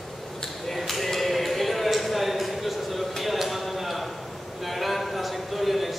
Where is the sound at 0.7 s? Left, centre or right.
Centre.